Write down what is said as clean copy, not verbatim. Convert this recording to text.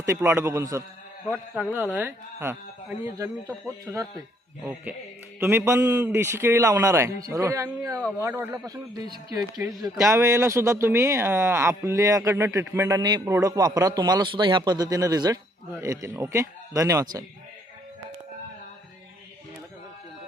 ते प्लॉट बघून sir? Plot चांगला आलाय आणि जमिनीचा पोत सुधारतोय. ओके, तुम्ही पण देशी केळी लावणार आहे? बरोबर. देशी केळी आम्ही वाढ वाढल्यापासून देशी केळी त्यावेळेला सुद्धा तुम्ही आपल्याकडनं ट्रीटमेंट आणि प्रोडक्ट वापरा, तुम्हाला सुद्धा ह्या पद्धतीने रिझल्ट येतील. ओके, धन्यवाद साहेब.